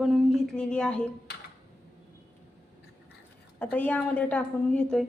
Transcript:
बनवून घेतलेली आहे. आता यामध्ये टाकून घेतोय.